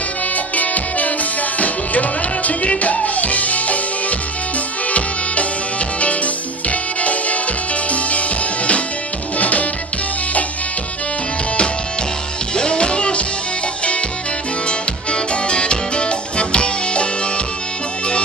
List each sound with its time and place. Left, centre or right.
0.6 s music: left
4.9 s music: left
12.5 s music: left
14.7 s music: left